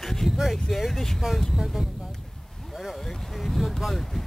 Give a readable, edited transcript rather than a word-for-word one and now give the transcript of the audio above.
She breaks it. Everything she comes cries on my classroom. I know, she bothers me.